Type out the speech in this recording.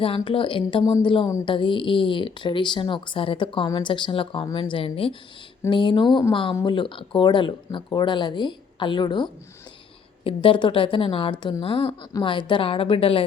దాంట్లో ఎంతమందిలో ఉంటుంది ఈ ట్రెడిషన్ ఒకసారి అయితే కామెంట్ సెక్షన్లో కామెంట్ చేయండి. నేను మా అమ్ములు కోడలు, నా కోడలు అది అల్లుడు, ఇద్దరితో అయితే నేను ఆడుతున్నా. మా ఇద్దరు ఆడబిడ్డలు.